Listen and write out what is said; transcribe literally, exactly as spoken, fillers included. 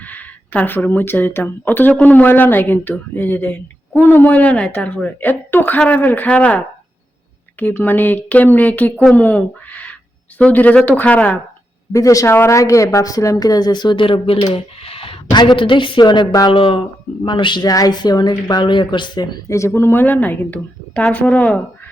তারপরে মুছা দিতাম। অথচ কোনো ময়লা নাই কিন্তু, এই যে দেখেন কোনো ময়লা নাই। তারপরে এত খারাপের খারাপ কি মানে কেমনে কি কমু, সৌদিরা যত খারাপ। বিদেশে আওয়ার আগে ভাবছিলাম কিনা যে সৌদি আরব গেলে, আগে তো দেখছি অনেক ভালো মানুষ যে আইছে, অনেক ভালো ইয়ে করছে, এই যে কোনো ময়লা নাই কিন্তু তারপরও।